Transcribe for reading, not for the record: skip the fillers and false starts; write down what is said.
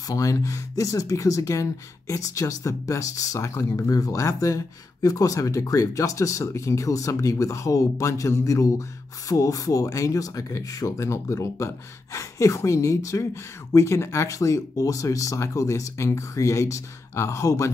Fine. This is because, again, it's just the best cycling removal out there. We, of course, have a Decree of Justice so that we can kill somebody with a whole bunch of little 4/4 angels. Okay, sure, they're not little, but if we need to, we can actually also cycle this and create a whole bunch